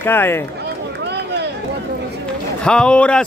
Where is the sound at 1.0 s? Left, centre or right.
Right.